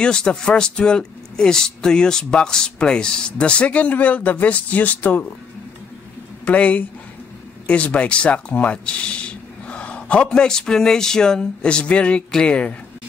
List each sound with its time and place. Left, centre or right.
0.0 s speech: centre
6.4 s speech: left